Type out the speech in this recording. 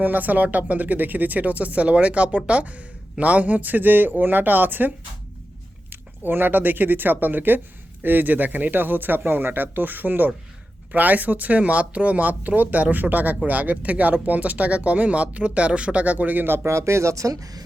ওড়না সালোয়ারটা আপনাদেরকে দেখিয়ে দিচ্ছি। এটা হচ্ছে সালোয়ারের কাপড়টা, নাও হচ্ছে যে ওড়নাটা আছে, ওড়নাটা দেখিয়ে দিচ্ছি আপনাদেরকে। এই যে দেখেন, এটা হচ্ছে আপনার ওড়নাটা, এত সুন্দর। প্রাইস হচ্ছে মাত্র মাত্র 1300 টাকা করে, আগের থেকে আরও 50 টাকা কমে মাত্র 1300 টাকা করে কিন্তু আপনারা পেয়ে যাচ্ছেন।